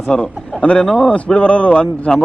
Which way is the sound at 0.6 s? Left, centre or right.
Left.